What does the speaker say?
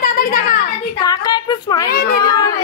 কাকা একটু স্মাইল।